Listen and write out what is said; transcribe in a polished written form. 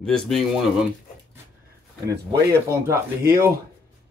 This being one of them. And it's way up on top of the hill.